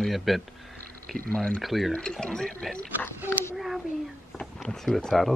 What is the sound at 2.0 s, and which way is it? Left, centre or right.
Speech, centre.